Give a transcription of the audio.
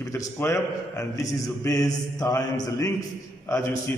Square, and this is the base times the length. As you see.